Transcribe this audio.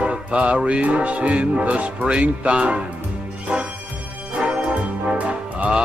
Paris in the springtime.